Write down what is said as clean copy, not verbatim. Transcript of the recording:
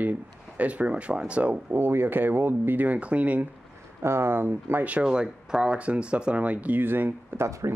It's pretty much fine. So we'll be okay. We'll be doing cleaning. Might show like products and stuff that I'm like using, but that's pretty